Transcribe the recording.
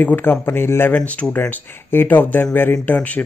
Good company, 11 students, 8 of them were internship.